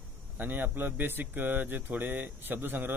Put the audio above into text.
आणि आपलं बेसिक जे थोडे शब्दसंग्रह.